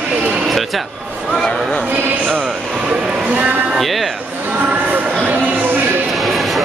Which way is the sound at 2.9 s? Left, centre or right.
Centre.